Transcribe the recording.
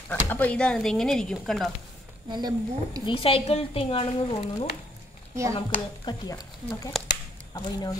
അപ്പോൾ ഇതാണ്, ഇത് എങ്ങനെ ഇരിക്കും കണ്ടോ? നല്ല boot. Recycle thing ആണെന്ന് തോന്നുന്നു. അപ്പോൾ നമുക്കിത് കട്ട് ചെയ്യാം. ഓക്കെ, അപ്പോൾ.